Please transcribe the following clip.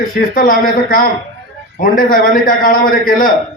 शिस्त लावण्याचं काम मुंडे साहेबांनी त्या काळामध्ये केलं.